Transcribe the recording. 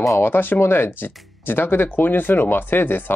私もね、自宅で購入するの、せいぜい